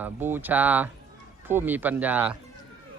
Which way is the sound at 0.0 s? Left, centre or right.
Centre.